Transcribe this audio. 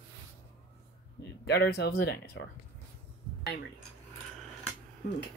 We've got ourselves a dinosaur. I'm ready. Okay.